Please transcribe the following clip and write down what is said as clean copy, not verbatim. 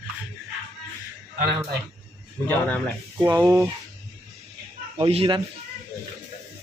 เอาน้ำอะไร มึงจะเอาน้ำอะไร กูเอาอิชิตัน